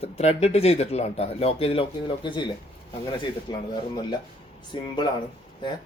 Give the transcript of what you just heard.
Thread ഇട്ട് ചെയ്തിട്ടുള്ളതാണ് കേട്ടോ. ലോക്ക് ചെയ്ത് ലോക്ക് ചെയ്ത് ലോക്ക് ചെയ്തില്ലേ, അങ്ങനെ ചെയ്തിട്ടുള്ളതാണ്, വേറെ ഒന്നുമില്ല. സിമ്പിളാണ്.